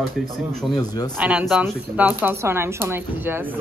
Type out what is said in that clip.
Şarkı eksikmiş, onu yazacağız. Aynen, danstan sonraymış, onu ekleyeceğiz.